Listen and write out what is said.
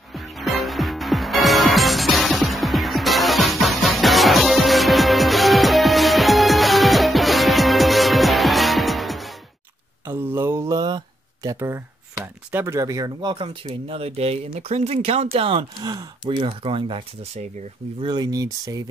Alola Depper friends. Depper Driver here, and welcome to another day in the Crimson Countdown. We are going back to the Savior. We really need saving.